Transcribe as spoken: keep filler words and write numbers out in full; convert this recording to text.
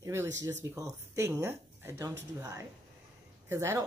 It really should just be called Thing I Don't Do High, because I don't.